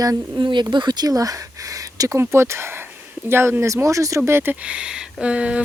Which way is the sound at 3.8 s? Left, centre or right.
Right.